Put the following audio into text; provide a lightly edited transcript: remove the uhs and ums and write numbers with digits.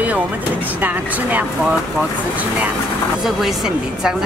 因为我们这个鸡蛋质量保质质量，这会生病，长得。